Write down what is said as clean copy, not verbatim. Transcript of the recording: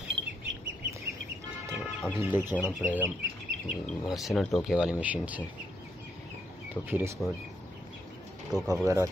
तो अभी लेके आना पड़ेगा वहाँ से ना टोके वाली मशीन से, तो फिर इसको टोका वगैरह।